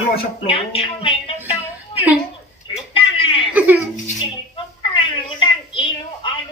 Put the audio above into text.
Lo sắp lỗ.